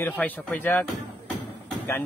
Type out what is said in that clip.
Phai sokphaijak.